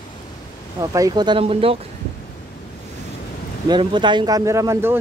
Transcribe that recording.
Oh, paikutan ng bundok. Meron po tayong cameraman doon.